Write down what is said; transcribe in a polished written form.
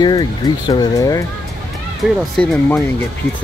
Here, Greeks over there. Figured I'll save my money and get pizza.